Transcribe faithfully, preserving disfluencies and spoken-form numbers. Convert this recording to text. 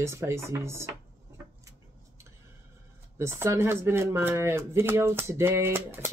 Pisces. The sun has been in my video today. I